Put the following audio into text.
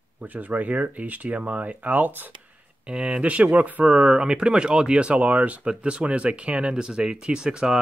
which is right here, HDMI out. And this should work for, I mean, pretty much all DSLRs, but this one is a Canon. This is a T6i.